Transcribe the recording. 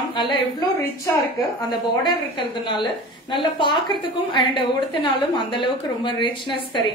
நல்லா எவ்வளவு ரிச்சா இருக்கு. அந்த பார்டர் இருக்கிறதுனால நல்லா பாக்குறதுக்கும் அண்ட் உடுத்தினாலும் அந்த அளவுக்கு ரொம்ப ரிச்னஸ் தெரியும்.